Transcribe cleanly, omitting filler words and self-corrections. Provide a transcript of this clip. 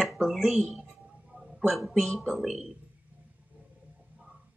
That believe what we believe.